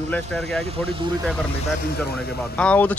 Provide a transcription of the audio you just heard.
Tubeless tyre क्या है कि थोड़ी दूरी तय कर लेता है पंचर होने के बाद। हाँ वो तो।